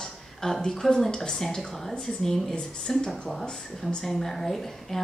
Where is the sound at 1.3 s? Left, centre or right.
Centre.